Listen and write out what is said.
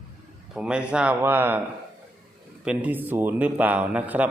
ผมไม่ทราบว่า เป็นที่ศูนย์หรือเปล่านะครับ